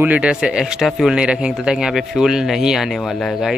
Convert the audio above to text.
2 litre से extra fuel नहीं रखेंगे तब तक यहाँ पे फ्यूल नहीं आने वाला है गाइस।